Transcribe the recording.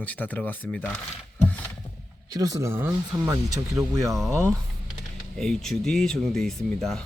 다 들어갔습니다. 키로수는 32,000km고요. HUD 적용되어 있습니다.